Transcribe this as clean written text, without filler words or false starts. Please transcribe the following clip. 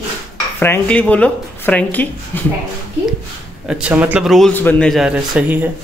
Frankly बोलो, Frankie. Frankie. अच्छा, मतलब रोल्स बनने जा रहे हैं, सही है।